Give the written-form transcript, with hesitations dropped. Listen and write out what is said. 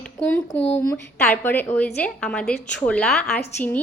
কুমকুম, তারপরে ওই যে আমাদের ছোলা আর চিনি।